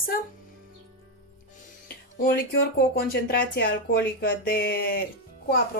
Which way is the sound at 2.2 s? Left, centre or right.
Left.